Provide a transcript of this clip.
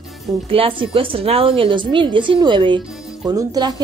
Un clásico estrenado en el 2019 con un traje.